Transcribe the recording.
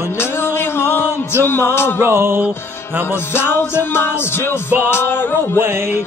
You'll be home tomorrow. I'm 1,000 miles too far away.